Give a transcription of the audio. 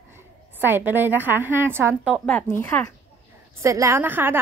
ใส่ไปเลยนะคะ 5 ช้อนโต๊ะแบบนี้ค่ะ เสร็จแล้วนะคะ